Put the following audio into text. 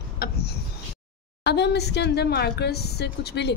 अब हम इसके अंदर मार्कर्स से कुछ भी लिख।